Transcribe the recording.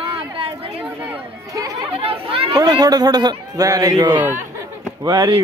थोड़ा थोड़ा थोड़ा सा। Very good, very.